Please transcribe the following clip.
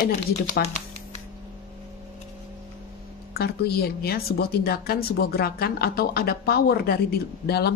Energi depan. Kartu Yang ya, sebuah tindakan, sebuah gerakan, atau ada power dari di dalam.